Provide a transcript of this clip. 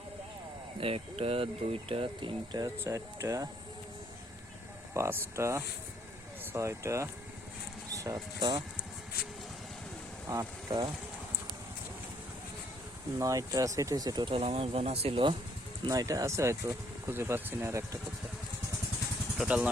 একটা, দুইটা, তিনটা, চারটা, পাঁচটা, ছয়টা, সাতটা, আটটা, নয়টা সেট হয়েছে টোটাল। আমার গোনা ছিল নয়টা আছে, হয়তো খুঁজে পাচ্ছি না আর একটা কোথায়। টোটাল।